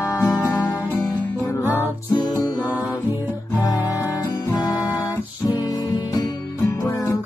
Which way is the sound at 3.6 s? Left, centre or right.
Left.